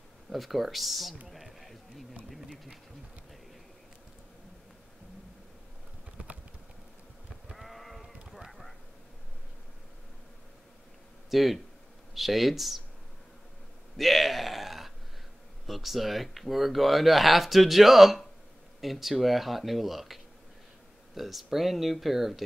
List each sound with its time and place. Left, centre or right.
0.3 s speech: centre
1.2 s sheep: centre
6.2 s typing: right
7.5 s sheep: centre
8.3 s a sound: centre
11.2 s speech: centre
13.9 s a sound: centre
15.6 s speech: centre